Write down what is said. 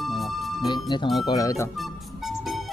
你同我過嚟呢度。